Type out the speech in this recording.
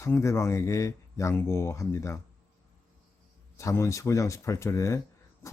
상대방에게 양보합니다. 잠언 15장 18절에.